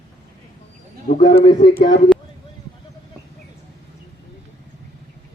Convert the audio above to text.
Buggaram SI cap.